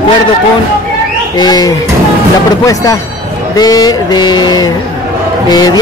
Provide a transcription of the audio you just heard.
Acuerdo con la propuesta de